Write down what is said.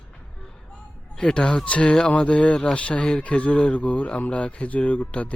এটা হচ্ছে আমাদের রাজশাহীর খেজুরের গুড়। আমরা খেজুরের গুড়টা।